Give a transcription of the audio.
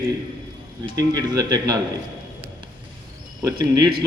We think it is the technology. వచ్చిన needs.